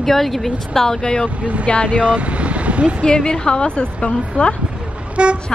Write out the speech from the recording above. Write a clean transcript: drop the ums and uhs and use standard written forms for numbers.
Göl gibi hiç dalga yok, rüzgar yok. Mis gibi bir hava söz konusu.